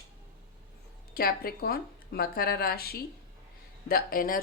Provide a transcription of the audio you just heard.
Capricorn, Makara Rashi, the